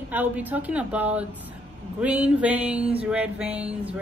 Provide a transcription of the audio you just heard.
I will be talking about green veins, red veins.